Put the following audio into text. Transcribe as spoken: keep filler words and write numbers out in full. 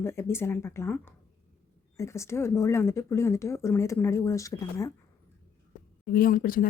எப்படி செய்யலான்னு பார்க்கலாம். அதுக்கு ஃபஸ்ட்டு ஒரு பவுலில் வந்துட்டு புளி வந்துட்டு ஒரு மணி நேரத்துக்கு முன்னாடி ஊற வச்சுக்கிட்டாங்க. வீடியோ உங்களுக்கு பிடிச்சிருந்தா.